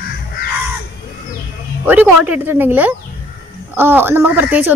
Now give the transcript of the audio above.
ഒരു കോട്ട് ഇട്ടിട്ടുണ്ടെങ്കിൽ നമുക്ക് പ്രത്യേകിച്ച്.